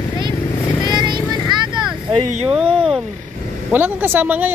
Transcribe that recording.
Si Kuya Raymond Agos. Ayun. Wala kang kasama ngayon.